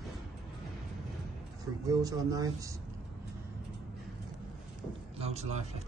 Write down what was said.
Front wheels are nice. Loads of life left.